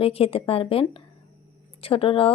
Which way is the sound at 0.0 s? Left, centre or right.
Centre.